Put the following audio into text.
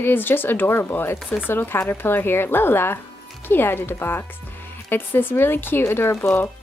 It is just adorable. It's this little caterpillar here. Lola, get out of the box. It's this really cute, adorable.